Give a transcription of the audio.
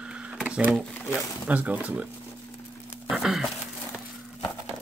So, yep, let's go to it.